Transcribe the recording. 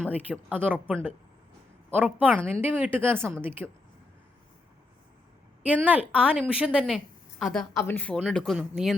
സമ്മതിക്കും, അത് ഉറപ്പുണ്ട്, ഉറപ്പാണ്, നിന്റെ വീട്ടുകാർ സമ്മതിക്കും. എന്നാൽ ആ നിമിഷം തന്നെ അതാ അവൻ ഫോൺ എടുക്കുന്നു. നീ.